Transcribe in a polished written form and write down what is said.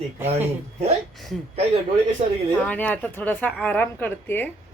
काय काय गं, डोळे कशाला गेले? आणि आता थोडासा आराम करते.